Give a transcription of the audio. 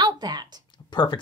That. Perfect.